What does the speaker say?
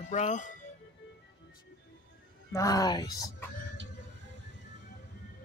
Bro. Nice.